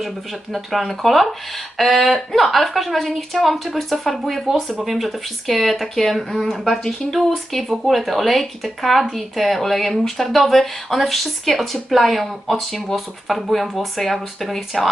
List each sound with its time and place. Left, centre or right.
0.5 s speech: centre
0.9 s speech: centre
4.4 s speech: centre
4.9 s speech: centre